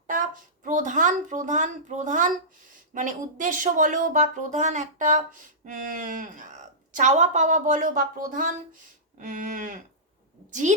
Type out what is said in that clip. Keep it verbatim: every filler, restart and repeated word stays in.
প্রধান প্রধান প্রধান মানে উদ্দেশ্য বলো বা প্রধান একটা চাওয়া পাওয়া বলো বা প্রধান জিদ।